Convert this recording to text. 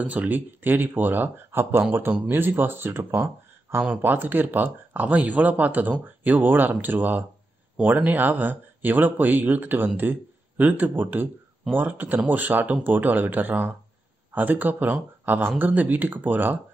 சொல்லி தேடி போகிறா. அப்போ அங்கே ஒருத்தன் மியூசிக் வாசிச்சுட்டு இருப்பான். அவன் பார்த்துக்கிட்டே இருப்பா. அவன் இவளை பார்த்ததும் இவ ஓட ஆரம்பிச்சிருவா. உடனே அவன் இவளை போய் இழுத்துட்டு வந்து இழுத்து போட்டு முரட்டுத்தனமாக ஒரு ஷாட்டும் போட்டு அவளை விட்டுறான். அதுக்கப்புறம் அவள் அங்கேருந்து வீட்டுக்கு போகிறா.